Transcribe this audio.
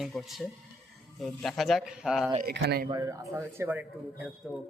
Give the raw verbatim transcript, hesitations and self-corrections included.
করছে। তো দেখা যাক, এখানে এবার আসা হয়েছে, এবার একটু হেল্প তো।